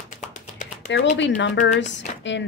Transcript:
There will be numbers in